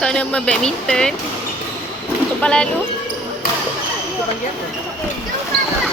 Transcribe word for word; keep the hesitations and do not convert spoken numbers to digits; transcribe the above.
Tournament badminton. Tumpang lalu.